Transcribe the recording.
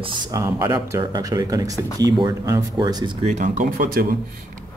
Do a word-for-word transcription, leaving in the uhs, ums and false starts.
Um, adapter actually connects to the keyboard, and of course it's great and comfortable.